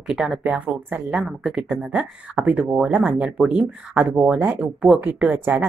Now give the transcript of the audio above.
നോക്കിയിട്ടാണ് ഇപ്പോൾ ആ ഫ്രൂട്ട്സ് എല്ലാം നമുക്ക് കിട്ടുന്നത്. അപ്പോൾ ഇതുപോലെ മഞ്ഞൾപ്പൊടിയും അതുപോലെ ഉപ്പും ഒക്കെ ഇട്ട് വെച്ചാൽ.